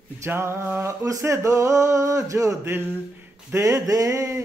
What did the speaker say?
जा उसे दो जो दिल दे दे।